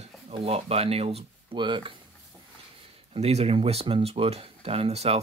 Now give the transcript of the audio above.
A lot by Neil's work. And these are in Wistman's Wood down in the south.